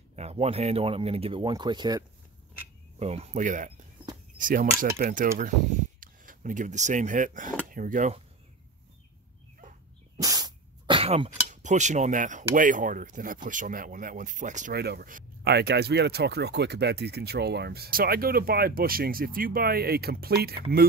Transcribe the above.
One hand on it, I'm going to give it one quick hit. Boom, look at that. See how much that bent over? I'm going to give it the same hit. Here we go. I'm pushing on that way harder than I pushed on that one. That one flexed right over. All right, guys, we got to talk real quick about these control arms. So I go to buy bushings. If you buy a complete